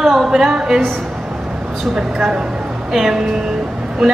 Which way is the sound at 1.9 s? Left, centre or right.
Centre.